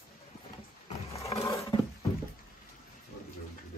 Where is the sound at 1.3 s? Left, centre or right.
Centre.